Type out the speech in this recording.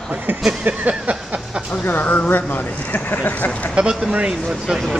I was going to earn rent money. How about the Marine? What's up with the